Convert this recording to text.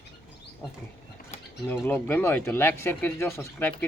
Okay, નો blog ગમ્યો હોય તો લાઈક, શેર કરજો, સબસ્ક્રાઈબ.